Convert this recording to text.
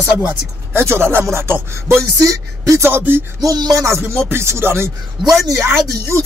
Atiku. Ẹ tí ọ̀dà láìmúna talk. But you see, Peter Obi, no man has been more peaceful than him. When he had the youth.